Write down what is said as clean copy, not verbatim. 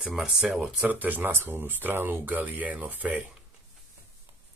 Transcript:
Marcelo crtež, naslovnu stranu Gallieno Ferri.